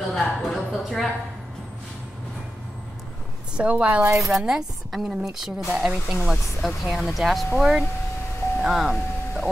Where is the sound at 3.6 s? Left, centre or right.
Right.